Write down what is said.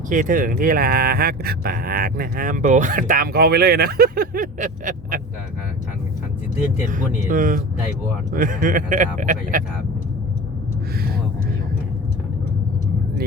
คิดถึงที่รักปากน้ำโพตามเขาไปเลยนะ มันก็คันสิตื่นเต้นกว่านี้ เออ ได้บ่นะถามผมก็อยากถามโอ้ยผมมีหกแม่ น